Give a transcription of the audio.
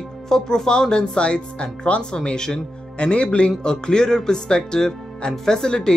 for profound insights and transformation, enabling a clearer perspective and facilitating